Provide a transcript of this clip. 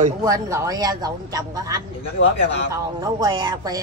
Quên gọi gọi chồng của anh. Cái bóp ra vào. Còn nó que.